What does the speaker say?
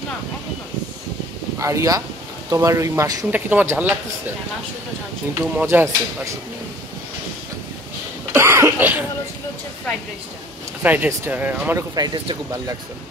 Area, তোমার ওই মাশরুমটা কি তোমার ঝাল লাগতেছে? কিন্তু মজা আছে মাশরুমটা। ভালো ছিল হচ্ছে ফ্রাইড রাইসটা। ফ্রাইড রাইসটা, হ্যাঁ, আমারও ফ্রাইড রাইসটা খুব ভালো লাগছে।